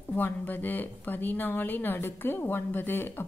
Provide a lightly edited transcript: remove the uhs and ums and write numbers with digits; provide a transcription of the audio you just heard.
9, 14இன் அடுக்கு 9.